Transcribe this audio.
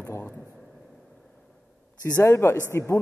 Worden. Sie selber ist die